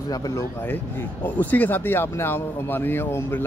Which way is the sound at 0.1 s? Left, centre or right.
Left.